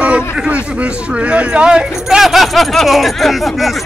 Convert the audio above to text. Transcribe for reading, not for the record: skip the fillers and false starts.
Christmas tree. Oh, Christmas.